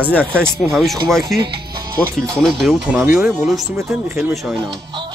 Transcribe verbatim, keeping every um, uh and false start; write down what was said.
Аз ин акай Симон ҳамиш хубае, ки бо телефони беутона меорем, болои шуту метем, хеле мешава ина.